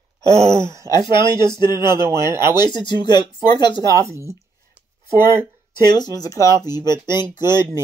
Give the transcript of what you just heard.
I finally just did another one. I wasted 4 cups of coffee. 4 tablespoons of coffee, but thank goodness.